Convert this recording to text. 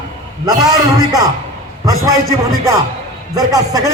लबाड भूमिका, फसवायची भूमिका जर का सगळे.